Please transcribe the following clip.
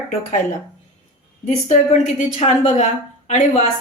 वाटतो खायला. दिसतोय पण किती छान बघा आणि वास.